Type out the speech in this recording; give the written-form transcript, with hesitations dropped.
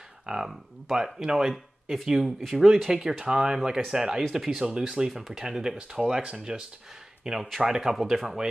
But you know, if you really take your time, like I said, I used a piece of loose leaf and pretended it was Tolex and just, you know, tried a couple different